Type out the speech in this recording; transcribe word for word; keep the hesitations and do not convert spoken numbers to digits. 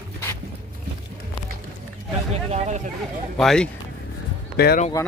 भाई पैरों का ना।